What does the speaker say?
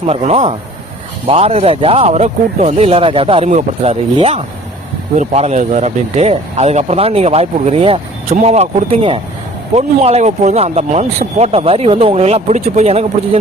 இருக்கணும். பாரதி ராஜா அவரை கூப்பிட்டு வந்து இளையராஜாவை அறிமுகப்படுத்துறாரு இல்லையா, இவர் பாடல் எழுதுவார் அப்படின்ட்டு. அதுக்கப்புறம் தான் நீங்கள் வாய்ப்பு கொடுக்குறீங்க. சும்மாவா கொடுத்தீங்க? பொன் மாலை பொழுது அந்த மனுஷன் போட்ட வரி வந்து உங்களுக்கு எல்லாம் பிடிச்சி போய் எனக்கு பிடிச்சிச்சுன்னு.